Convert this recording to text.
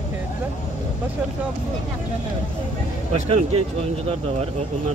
Ettiler. Başaracağımızı inanıyorum. Başkanım, genç oyuncular da var. Onlar